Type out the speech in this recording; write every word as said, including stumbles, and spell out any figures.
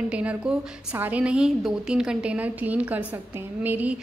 Container को सारे नहीं, दो तीन कंटेनर क्लीन कर सकते हैं। मेरी।